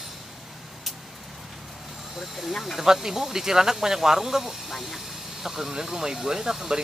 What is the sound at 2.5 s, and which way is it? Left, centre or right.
Speech, centre.